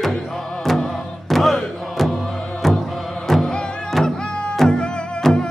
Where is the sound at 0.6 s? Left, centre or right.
Centre.